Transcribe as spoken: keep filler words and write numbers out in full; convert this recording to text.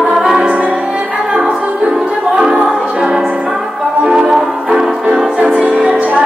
War es mir einer ausgesuchte Moral. Ich habe sie.